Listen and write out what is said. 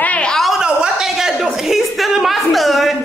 Hey, I don't know what they got to do. He's stealing my stud.